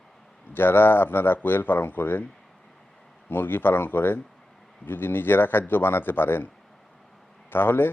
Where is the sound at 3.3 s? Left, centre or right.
Left.